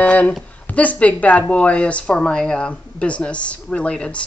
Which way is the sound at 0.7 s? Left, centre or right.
Centre.